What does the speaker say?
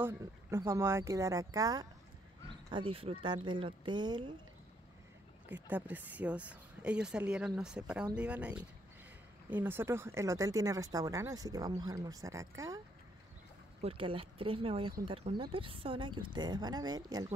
Nos vamos a quedar acá a disfrutar del hotel, que está precioso. Ellos salieron, no sé para dónde iban a ir. Y nosotros, el hotel tiene restaurante, así que vamos a almorzar acá, porque a las 3 me voy a juntar con una persona que ustedes van a ver y alguna.